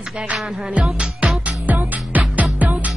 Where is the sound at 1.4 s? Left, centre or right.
Right.